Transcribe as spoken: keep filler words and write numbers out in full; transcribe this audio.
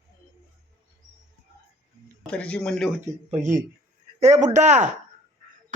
तरी जी म्हणले होते पण ही ए बुड्डा.